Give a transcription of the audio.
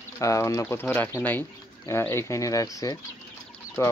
অন্য কোথাও রাখে নাই, এইখানে রাখছে। তো।